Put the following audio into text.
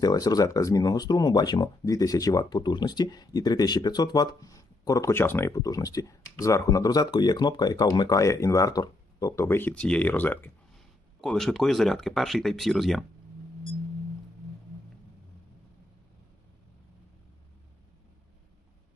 Розетка змінного струму, бачимо 2000 Вт потужності і 3500 Вт короткочасної потужності. Зверху над розеткою є кнопка, яка вмикає інвертор, тобто вихід цієї розетки. Коли швидкої зарядки, перший Type-C роз'єм.